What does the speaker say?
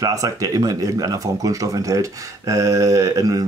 Glassack, der immer in irgendeiner Form Kunststoff enthält,